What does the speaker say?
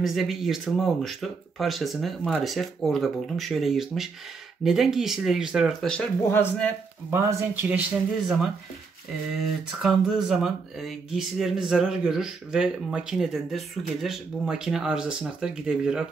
Bir yırtılma olmuştu. Parçasını maalesef orada buldum. Şöyle yırtmış. Neden giysileri yırtar arkadaşlar? Bu hazne bazen kireçlendiği zaman, tıkandığı zaman giysilerimiz zarar görür ve makineden de su gelir. Bu makine arızasına kadar gidebilir.